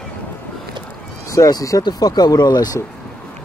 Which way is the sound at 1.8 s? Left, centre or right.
Left.